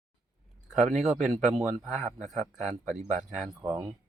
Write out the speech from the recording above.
ครับนี่ก็เป็นประมวลภาพนะครับ การปฏิบัติงานของ